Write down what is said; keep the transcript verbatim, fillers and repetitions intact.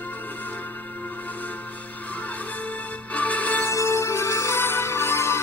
(no speech)